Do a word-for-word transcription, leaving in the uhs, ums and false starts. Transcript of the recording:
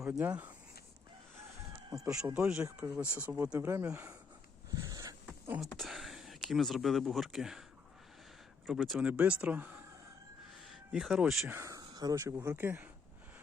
Дня. У нас пройшов дощик, появилося свободне время. От які ми зробили бугорки. Робляться вони швидко і хороші. Хороші бугорки.